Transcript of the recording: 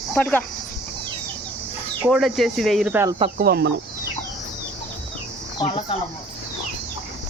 పట్టుకో. కోడి వచ్చేసి 1000 రూపాయలు తక్కువ అమ్మను.